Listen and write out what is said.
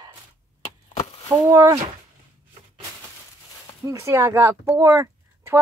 Four. You can see I got four.